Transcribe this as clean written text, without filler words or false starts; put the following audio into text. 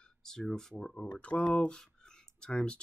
0, 4 over 12 times